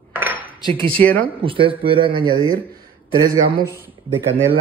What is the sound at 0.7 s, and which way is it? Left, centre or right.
Speech, right.